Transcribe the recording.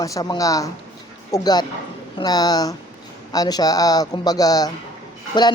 Sa mga ugat na ano siya, kumbaga wala.